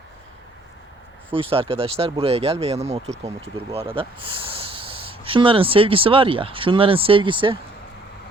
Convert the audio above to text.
Fuis arkadaşlar, buraya gel ve yanıma otur komutudur bu arada. Şunların sevgisi var ya, şunların sevgisi.